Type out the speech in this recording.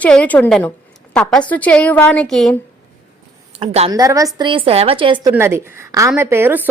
చేయుచుండెను. తపస్సు చేయువానికి గంధర్వ స్త్రీ సేవ చేస్తున్నది. ఆమె పేరు.